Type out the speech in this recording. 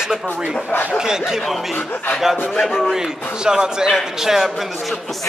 Slippery, you can't get with me. I got delivery. Shout out to Ant the Champ and the Triple C.